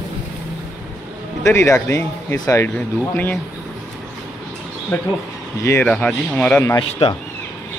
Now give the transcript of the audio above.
इधर ही रख दें, इस साइड में धूप नहीं है। बैठो। ये रहा जी हमारा नाश्ता।